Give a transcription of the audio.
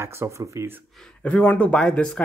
Lakhs of rupees. If you want to buy this kind